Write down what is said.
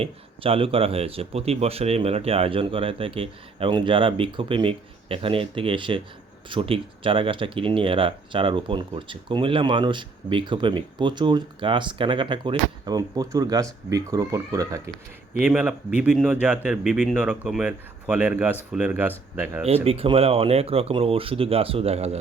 চালু করা হয়েছে। প্রতি বছর এই মেলাটি আয়োজন করা হয়ে থাকে এবং যারা বৃক্ষপ্রেমিক এখানে থেকে এসে সঠিক চারা গাছটা কিনে নিয়ে এরা চারা রোপণ করছে। কুমিল্লা মানুষ বৃক্ষপ্রেমিক, প্রচুর গাছ কেনাকাটা করে এবং প্রচুর গাছ বৃক্ষরোপণ করে থাকে। এই মেলা বিভিন্ন জাতের বিভিন্ন রকমের ফলের গাছ, ফুলের গাছ দেখা যাচ্ছে। এই বৃক্ষ মেলা অনেক রকমের ঔষধি গাছও দেখা যাচ্ছে।